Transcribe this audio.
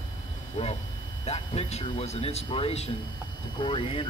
Well, that picture was an inspiration to Corey Anderson.